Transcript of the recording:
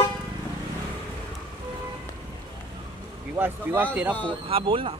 विवास, विवास, तेरा फोन. हाँ, बोल ना.